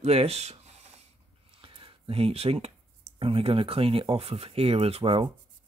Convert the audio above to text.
This, the heatsink, and we're going to clean it off of here as well.